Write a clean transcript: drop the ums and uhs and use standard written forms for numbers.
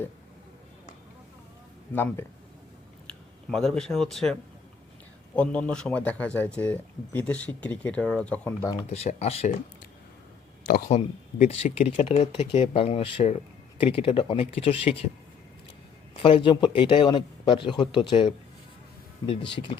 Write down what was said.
নামবে। মজার বিষয় হচ্ছে, অন্য অন্য সময় দেখা যায় যে বিদেশি ক্রিকেটাররা যখন বাংলাদেশে আসে, তখন বিদেশি ক্রিকেটারের থেকে বাংলাদেশের ক্রিকেটাররা অনেক কিছু শিখে। ফর এক্সাম্পল, এটাই অনেকবার হতো যে বিদেশি ক্রিকেটার।